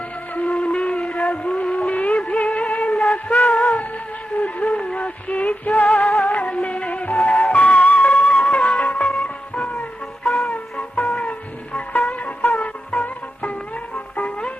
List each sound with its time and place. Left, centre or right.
0.3 s music: left
9.0 s music: left
10.3 s music: left